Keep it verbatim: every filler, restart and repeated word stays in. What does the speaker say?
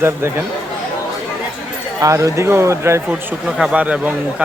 দেখেন। আর ওইদিকেও dry fruit, শুকনো খাবার এবং।